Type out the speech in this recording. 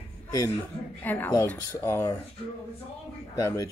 In and out. Plugs are damaged.